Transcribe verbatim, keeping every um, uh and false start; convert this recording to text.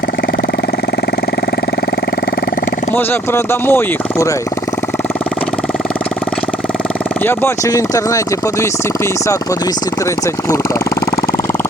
Може, продамо їх, курей. Я бачу в інтернеті по двісті п'ятдесят, по двісті тридцять курка.